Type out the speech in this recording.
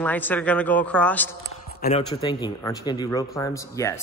Lights that are gonna go across. I know what you're thinking. Aren't you gonna do rope climbs? Yes.